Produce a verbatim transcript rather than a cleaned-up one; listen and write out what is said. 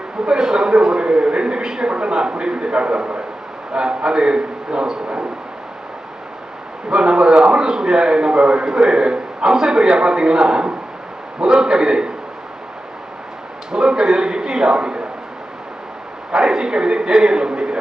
புத்தகத்துல வந்து ஒரு ரெண்டு விஷயம் மட்டும் நான் குறிப்பிட்டு காட்டுறேன் போறேன். அது நான் சொல்றேன். இப்போ நம்ம அமிர்த சூர்யா, நம்ம இவர் அம்சப்பிரியா பார்த்தீங்கன்னா முதல் கவிதை முதல் கவிதையில் இட்லியில் ஆரம்பிக்கிறார், கடைசி கவிதை தேநீர்ல முடிக்கிறார்.